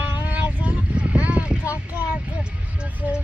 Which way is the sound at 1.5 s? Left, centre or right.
Right.